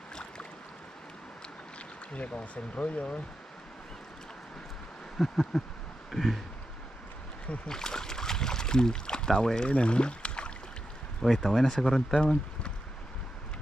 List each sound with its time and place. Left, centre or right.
0.1 s boat: left
2.1 s speech: left
5.3 s speech: centre
6.1 s a sound: centre
7.6 s speech: centre
11.2 s speech: centre